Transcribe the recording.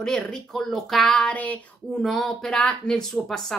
Voler ricollocare un'opera nel suo passato.